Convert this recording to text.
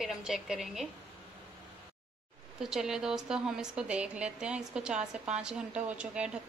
फिर हम चेक करेंगे। तो चलिए दोस्तों, हम इसको देख लेते हैं। इसको 4 से 5 घंटा हो चुका है।